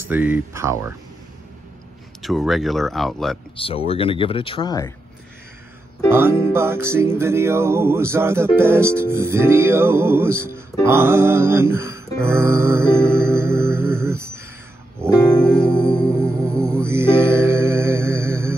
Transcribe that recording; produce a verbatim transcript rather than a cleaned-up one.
The power to a regular outlet. So we're gonna give it a try. Unboxing videos are the best videos on earth. Oh yeah.